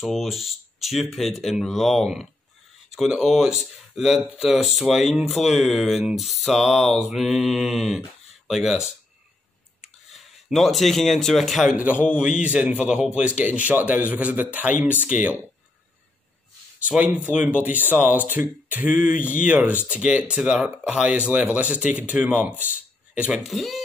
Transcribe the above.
So stupid and wrong. It's going, oh, it's that swine flu and SARS, like this. Not taking into account that the whole reason for the whole place getting shut down is because of the time scale. Swine flu and bloody SARS took 2 years to get to their highest level. This has taken 2 months. It's went.